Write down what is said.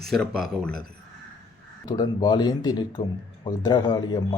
சிறப்பாக உள்ளது. துடன் வாளேந்தி நிற்கும் பத்ரகாளி அம்மன்.